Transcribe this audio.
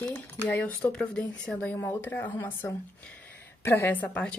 E aí eu estou providenciando aí uma outra arrumação pra essa parte.